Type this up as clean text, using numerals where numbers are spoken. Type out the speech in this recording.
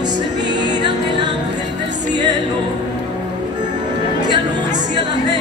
Se miran el ángel del cielo que anuncia la